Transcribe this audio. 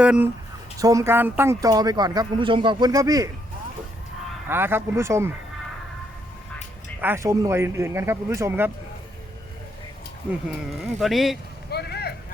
ดินชมการตั้งจอไปก่อนครับคุณผู้ชมขอบคุณครับพี่ ครับคุณผู้ชม ชมหน่วยอื่นๆกันครับคุณผู้ชมครับ ตอนนี้